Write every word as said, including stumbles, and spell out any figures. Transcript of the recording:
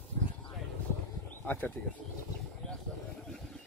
আচ্ছা ঠিক আছে।